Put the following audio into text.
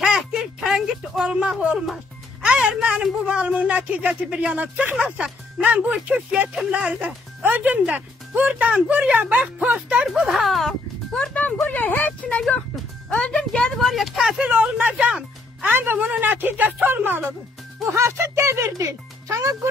Təhqir, tənqid olmaq olmaz. Əgər mənim bu malımın nəticəsi bir yana çıxmasa, mən bu iki-üç yetimləri də, özüm də buradan buraya bax poster bu ha. Buradan buraya heç nə yoxdur. Özüm gedib oraya kəfil olunacağam. Amma bunun nəticəsi olmalıdır. Bu hansı devirdir? Sana.